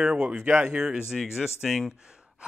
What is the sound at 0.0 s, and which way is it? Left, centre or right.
Speech, centre.